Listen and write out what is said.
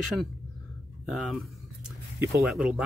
You pull that little